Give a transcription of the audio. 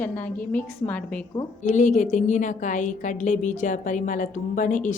ಚೆನ್ನಾಗಿ ಮಿಕ್ಸ್ ಮಾಡಬೇಕು. ಇಲಿಗೆ ತೆಂಗಿನಕಾಯಿ, ಕಡಲೆ ಬೀಜ ಪರಿಮಳ ತುಂಬಾ ಇಷ್ಟ.